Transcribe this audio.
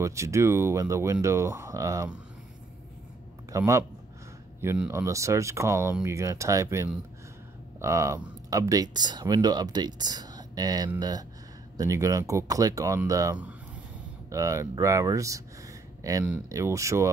What you do when the window come up, you on the search column, you're gonna type in updates, window updates, and then you're gonna go click on the drivers, and it will show.